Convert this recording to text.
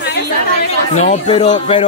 No, pero.